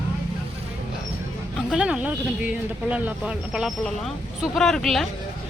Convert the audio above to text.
அங்கெல்லாம் நல்லா இருக்கு தம்பி. அந்த பழம் எல்லாம் பலாப்பழம்லாம் சூப்பராக இருக்குல்ல.